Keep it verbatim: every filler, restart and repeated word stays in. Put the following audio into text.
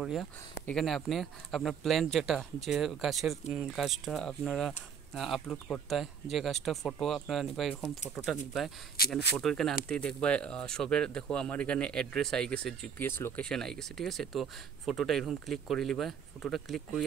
করিয়া এখানে আপনি আপনার প্ল্যান যেটা, যে গাছের গাছটা আপনারা আপলোড করতে হয়, যে গাছটা ফটো আপনারা নিবা, এরকম ফটোটা নিবা। এখানে ফটো এখানে আনতেই দেখবা সবের দেখো আমার এখানে address I গেছে, GPS location I গেছে, ঠিক আছে। তো ফটোটা এরকম ক্লিক করে নিবা, ফটোটা ক্লিক করিয়া।